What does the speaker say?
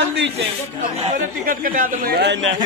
Ticket कटा देबै।